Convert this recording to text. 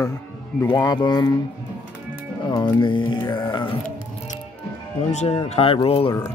NWOBHM on the, what was that? High Roller.